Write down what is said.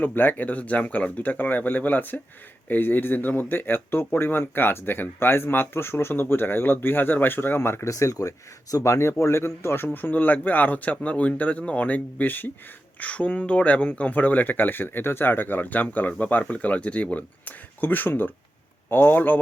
Black, এটা হচ্ছে জাম colour, দুইটা কালার অ্যাভেলেবেল আছে। এই যে এই ডিজাইনটার মধ্যে এত পরিমাণ কাজ দেখেন, প্রাইস মাত্র 1690 টাকা। এগুলো 2000-2200 টাকা মার্কেটে সেল করে। সো বানিয়ে পড়লে কিন্তু অসম্ভব সুন্দর লাগবে। আর হচ্ছে আপনার উইন্টারের জন্য অনেক বেশি সুন্দর এবং কমফোর্টেবল একটা কালেকশন। এটা হচ্ছে আরেকটা কালার, জাম কালার বা পার্পল কালার যেটাই বলেন, খুবই সুন্দর। অল।